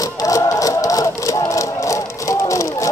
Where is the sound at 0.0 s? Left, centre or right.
Left.